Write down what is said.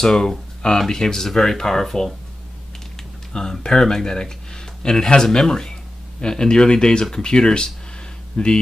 Also behaves as a very powerful paramagnetic, and it has a memory. In the early days of computers, the